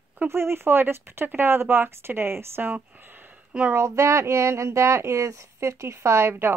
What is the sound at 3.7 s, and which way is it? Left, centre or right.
Speech, right.